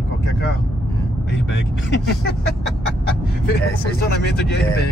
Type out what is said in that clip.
Qualquer carro? Airbag. É, funcionamento de airbag.